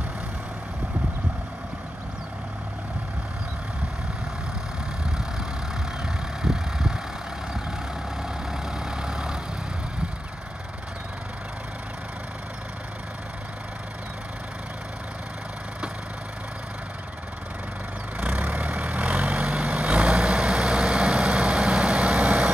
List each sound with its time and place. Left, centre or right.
6.0 s vehicle: centre
8.2 s vehicle: centre
18.2 s vehicle: right